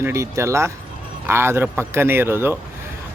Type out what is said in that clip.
ನಡೆಯುತ್ತಲ್ಲ, ಅದರ ಪಕ್ಕನೇ ಇರೋದು.